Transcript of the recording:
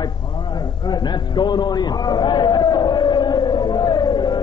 And that's going on in.